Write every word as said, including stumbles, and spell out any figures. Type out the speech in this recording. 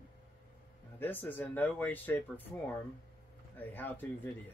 Now this is in no way, shape, or form a how-to video.